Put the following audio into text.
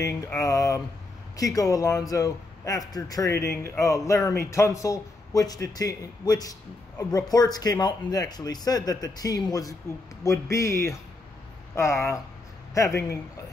Kiko Alonso, after trading Laremy Tunsil, which reports came out and actually said that the team would be having